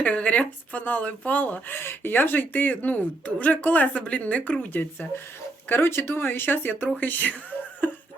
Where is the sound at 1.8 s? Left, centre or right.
Left.